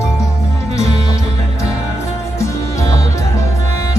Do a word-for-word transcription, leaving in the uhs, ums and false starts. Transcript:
ขอบคุณนะครับ ขอบคุณจ้า